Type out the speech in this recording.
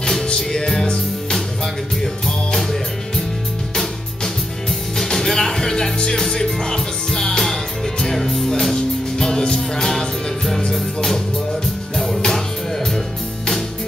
She asked if I could be a pallbearer. And then I heard that gypsy prophesize the tearing flesh, mother's cries, and the crimson flow of blood that would run forever.